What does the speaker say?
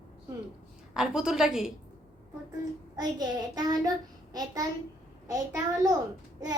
হুম। আর পুতুলটা কি? পুতুল ওই যে এটা হলো, এটা হলো।